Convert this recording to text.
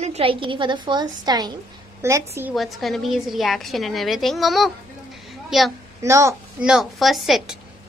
Try kiwi for the first time. Let's see what's gonna be his reaction and everything. Momo, yeah, no, no, first sit.